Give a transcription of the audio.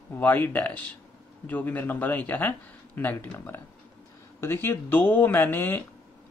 Y dash, जो भी मेरा नंबर है ये क्या है, नेगेटिव नंबर है। तो देखिए दो मैंने